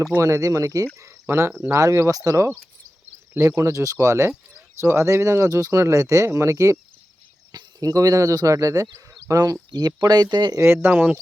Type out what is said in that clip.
కలుపు అనేది మనకి మన నారు వ్యవస్థలో లేకుండా చూసుకోవాలి. సో అదేవిధంగా చూసుకున్నట్లయితే మనకి ఇంకో విధంగా చూసుకున్నట్లయితే మనం ఎప్పుడైతే వేద్దాం.